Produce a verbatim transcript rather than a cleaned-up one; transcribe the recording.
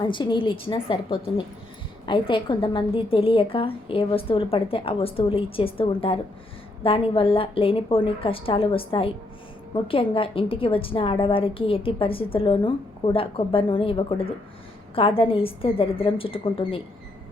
మంచినీళ్ళు ఇచ్చినా సరిపోతుంది. అయితే కొంతమంది తెలియక ఏ వస్తువులు పడితే ఆ వస్తువులు ఇచ్చేస్తూ ఉంటారు. దానివల్ల లేనిపోని కష్టాలు వస్తాయి. ముఖ్యంగా ఇంటికి వచ్చిన ఆడవారికి ఎట్టి పరిస్థితుల్లోనూ కూడా కొబ్బరి నూనె ఇవ్వకూడదు. కాదని ఇస్తే దరిద్రం చుట్టుకుంటుంది.